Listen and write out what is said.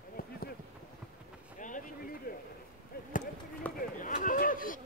Letzte Minute. Letzte Minute.